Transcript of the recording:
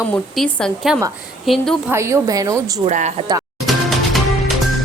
મોટી સંખ્યામાં હિન્દુ ભાઈઓ બહેનો જોડાયા હતા.